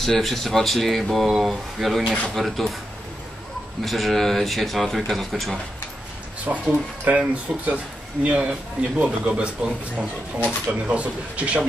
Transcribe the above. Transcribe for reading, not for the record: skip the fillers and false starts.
Wszyscy walczyli, bo wielu innych faworytów. Myślę, że dzisiaj cała trójka zaskoczyła. Sławku, ten sukces nie byłoby go bez pomocy pewnych osób. Czy chciałbyś